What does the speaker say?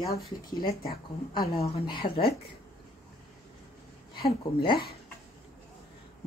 في الكيله تاعكم. Alors نحرك، نحركو مليح.